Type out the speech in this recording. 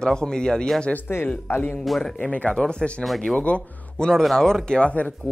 Trabajo en mi día a día es este, el Alienware M14, si no me equivoco, un ordenador que va a hacer